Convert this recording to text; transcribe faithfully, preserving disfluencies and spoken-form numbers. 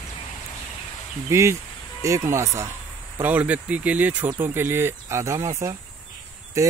बीज एक मासा, प्रौढ़ व्यक्ति के लिए, छोटों के लिए आधा मासा। तेल।